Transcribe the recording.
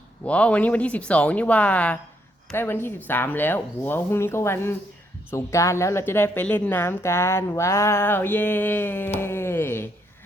ว้าววันนี้วันที่ 12 นี่ว่าใกล้วันที่ 13 แล้วว้าวพรุ่งนี้ก็วันสงกรานต์แล้วเราจะได้ไปเล่นน้ำกัน ว้าว เย้